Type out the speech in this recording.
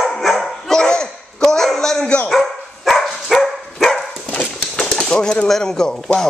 Go ahead. Go ahead and let him go. Go ahead and let him go. Wow.